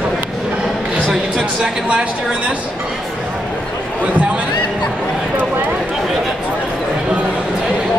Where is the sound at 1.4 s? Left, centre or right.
Centre.